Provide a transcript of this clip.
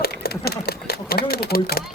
가격에도 거의 반.